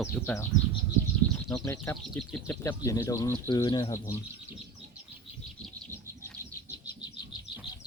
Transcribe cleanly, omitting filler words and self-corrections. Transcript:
ตกหรือเปล่า นกเล็กครับจิบจิบจับจับอยู่ในดงปือเนี่ยครับผม